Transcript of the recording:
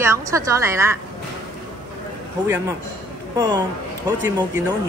樣出咗嚟啦。好飲啊！不過好似冇見到。